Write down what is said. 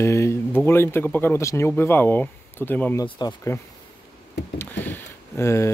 W ogóle im tego pokarmu też nie ubywało. Tutaj mam nadstawkę.